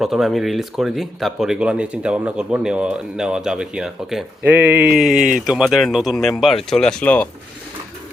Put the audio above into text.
প্রথমে আমি রিলিজ করে দিই, তারপর এগুলো নিয়ে চিন্তা ভাবনা করবো নেওয়া নেওয়া যাবে কিনা। ওকে, এই তোমাদের নতুন মেম্বার চলে আসলো।